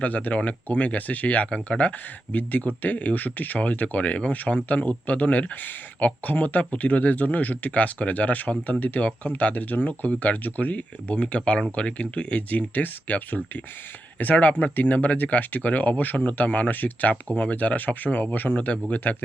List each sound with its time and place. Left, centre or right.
0.0 s speech: left
2.3 s speech: left